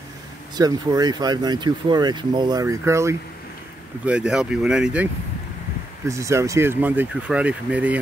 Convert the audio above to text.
748-5924, Ask for Mo, Larry, or Curly. Be glad to help you with anything. Business hours here is Monday through Friday from 8 a.m.